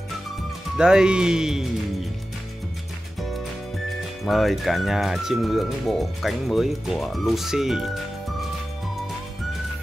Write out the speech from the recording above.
Đây, mời cả nhà chiêm ngưỡng bộ cánh mới của Lucy.